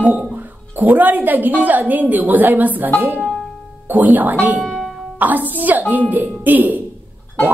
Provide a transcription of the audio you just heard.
もう来られたきりじゃねえんでございますがね、今夜はね、あっしじゃねえんで、ええ。